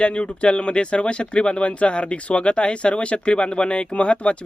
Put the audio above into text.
YouTube चॅनलमध्ये सर्व शेतकरी बांधवांचं हार्दिक स्वागत आहे. सर्व शेतकरी बांधवांना एक महत्त्वाची.